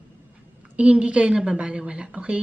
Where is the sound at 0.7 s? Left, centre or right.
Right.